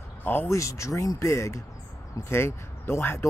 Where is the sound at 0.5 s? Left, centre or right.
Left.